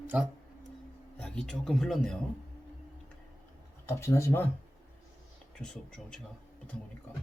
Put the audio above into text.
아, 약이 조금 흘렀네요. 아깝긴 하지만 어쩔 수 없죠. 제가 못한 거니까.